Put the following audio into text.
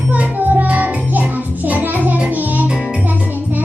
Ponuro, że aż przeraża mnie ta święta.